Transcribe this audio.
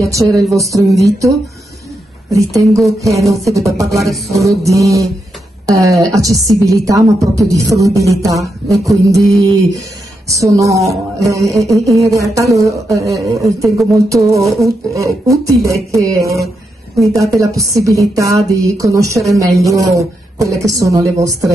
Piacere il vostro invito. Ritengo che non si debba parlare solo di accessibilità, ma proprio di fruibilità, e quindi sono in realtà lo ritengo molto utile che mi date la possibilità di conoscere meglio quelle che sono le vostre.